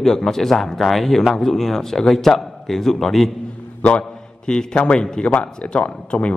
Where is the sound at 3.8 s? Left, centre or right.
Left.